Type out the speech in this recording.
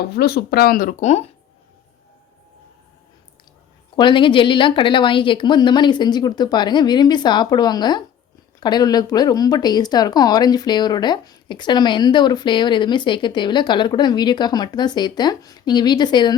அவ்வளோ சூப்பராக வந்துருக்கும். குழந்தைங்க ஜெல்லிலாம் கடையில் வாங்கி கேட்கும்போது இந்த மாதிரி நீங்கள் செஞ்சு கொடுத்து பாருங்கள், விரும்பி சாப்பிடுவாங்க. கடையில் உள்ள போல ரொம்ப டேஸ்ட்டாக இருக்கும். ஆரஞ்சு ஃப்ளேவரோட எக்ஸ்ட்ரா நம்ம எந்த ஒரு ஃப்ளேவர் எதுவுமே சேர்க்க தேவையில்லை. கலர் கூட நான் வீடியோக்காக மட்டும் தான் சேர்த்தேன். நீங்கள் வீட்டில் செய்கிறது.